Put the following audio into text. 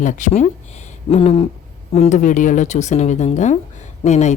లక్ష్మి. మనం ముందు వీడియోలో చూసిన విధంగా నేనైతే.